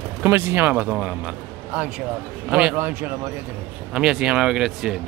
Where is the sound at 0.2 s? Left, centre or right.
Right.